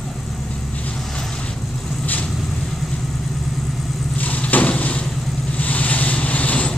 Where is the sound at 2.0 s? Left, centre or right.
Left.